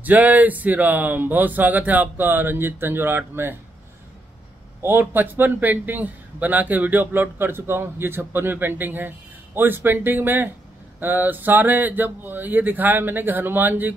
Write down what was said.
जय श्री राम। बहुत स्वागत है आपका रंजीत तंजोर आर्ट में। और 55 पेंटिंग बना के वीडियो अपलोड कर चुका हूँ। ये 56वीं पेंटिंग है। और इस पेंटिंग में सारे जब ये दिखाया मैंने कि हनुमान जी।